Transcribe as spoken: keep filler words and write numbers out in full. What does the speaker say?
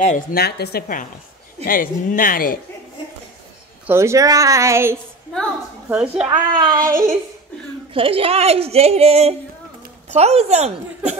That is not the surprise. That is not it. Close your eyes. No. Close your eyes. Close your eyes, Jaden. No. Close them.